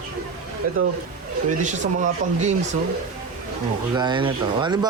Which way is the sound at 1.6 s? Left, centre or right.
Right.